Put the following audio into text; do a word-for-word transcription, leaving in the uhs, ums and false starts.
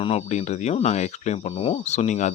அப்படின்றதையும் நாங்கள் எக்ஸ்பிளைன் பண்ணுவோம். ஸோ நீங்கள்.